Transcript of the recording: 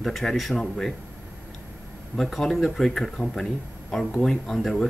The traditional way, by calling the credit card company or going on their